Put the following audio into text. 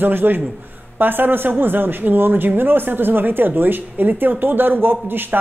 Anos 2000. Passaram-se alguns anos e no ano de 1992 ele tentou dar um golpe de Estado.